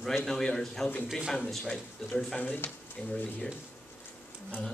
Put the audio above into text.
Right now we are helping three families, right? The third family came already here.